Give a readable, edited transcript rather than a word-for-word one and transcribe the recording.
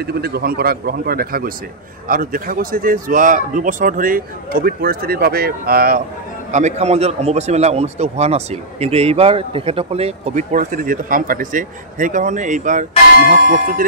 ইতিমধ্যে গ্ৰহণ কৰা দেখা গৈছে। আৰু দেখা গৈছে যে যোৱা 2 বছৰ ধৰি ক'ভিড পৰিস্থিতিৰ বাবে কামাখ্যা মন্দিৰত অম্বুবাচী মেলা অনুষ্ঠিত হোৱা নাছিল। কিন্তু এইবাৰ তেখেতসকলে ক'ভিড পৰিস্থিতি যিহেতু শাম কাটিছে, সেইকাৰণে এইবাৰ মহা প্ৰস্তুতিৰে।